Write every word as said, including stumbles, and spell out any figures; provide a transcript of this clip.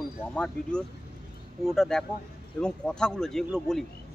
বলবো, আমার ভিডিও পুরোটা দেখো এবং কথাগুলো যেগুলো বলি।